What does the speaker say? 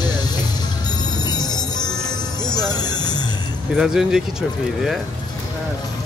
Güzel. Biraz önceki çok iyiydi ya. Evet.